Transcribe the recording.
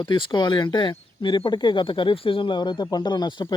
తీసుకోవాలి అంటే మీరు ఇప్పటికే గత ఖరీఫ్ సీజన్లో ఎవరైతే పంటలు నష్టపోయారో.